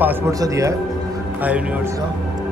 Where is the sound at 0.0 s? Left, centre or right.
Centre.